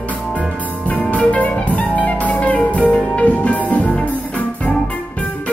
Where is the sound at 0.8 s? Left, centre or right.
Left.